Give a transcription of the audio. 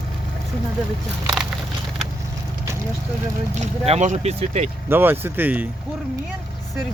Це треба витягати. Я ж теж вроді зря. Я можу підсвітити. Давай, світи її. Курмін.